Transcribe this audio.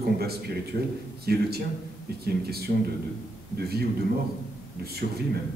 Combat spirituel qui est le tien et qui est une question de vie ou de mort, de survie même.